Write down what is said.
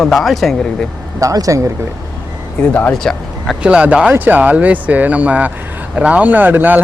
தால்ச்சா எங்கே இருக்குது? தால்ச்சா எங்கே இருக்குது? இது தால்ச்சா. ஆக்சுவலாக தால்ச்சா ஆல்வேஸ் நம்ம ராம்நாடுனால.